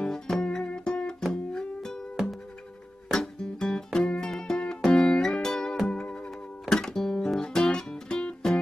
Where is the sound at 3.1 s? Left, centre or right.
Centre.